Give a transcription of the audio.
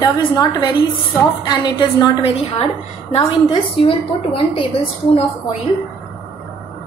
Dough is not very soft and it is not very hard. Now in this you will put 1 tablespoon of oil.